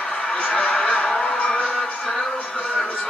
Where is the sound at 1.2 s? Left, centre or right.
Left.